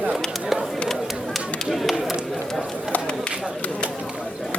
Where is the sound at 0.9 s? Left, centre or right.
Centre.